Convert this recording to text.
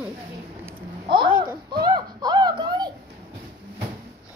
Oh, oh, oh, Connie.